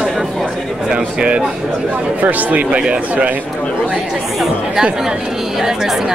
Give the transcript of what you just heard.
Sounds good. First sleep, I guess, right? Oh, yes. That would be the first thing.